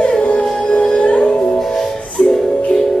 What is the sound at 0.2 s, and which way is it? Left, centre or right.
Music, left.